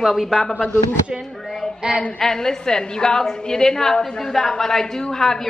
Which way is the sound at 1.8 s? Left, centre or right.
Right.